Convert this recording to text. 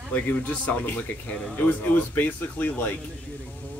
Like, it would just sound like a cannon. It was basically like.